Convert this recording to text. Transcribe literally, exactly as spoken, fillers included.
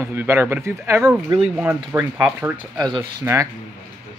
Would be better, but if you've ever really wanted to bring Pop-Tarts as a snack,